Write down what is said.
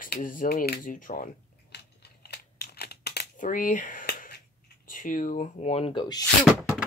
Zillion Zeutron. 3, 2, 1, go. Shoot!